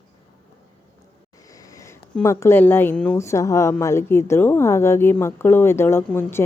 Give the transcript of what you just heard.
ಮಕ್ಕಳೆಲ್ಲ ಇನ್ನೂ ಸಹ ಮಲಗಿದ್ರು. ಹಾಗಾಗಿ ಮಕ್ಕಳು ಎದ್ದೊಳಕ್ಕೆ ಮುಂಚೆ.